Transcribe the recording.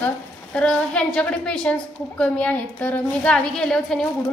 तर ह्यांच्याकडे पेशन्स खूप कमी आहेत. तर मी गावी गेल्यावर ह्यांनी उघडून.